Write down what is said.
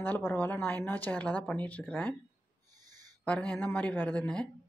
இருந்தாலும் பரவாயில்ல, நான் இன்னும் சேரில் தான் பண்ணிகிட்ருக்கிறேன். பாருங்கள் எந்த மாதிரி வருதுன்னு.